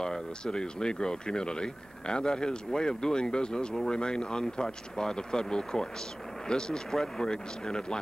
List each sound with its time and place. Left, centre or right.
0.0 s speech: centre